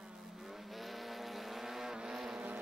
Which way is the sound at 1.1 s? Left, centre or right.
Centre.